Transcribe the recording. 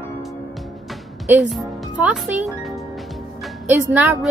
Is flossing is not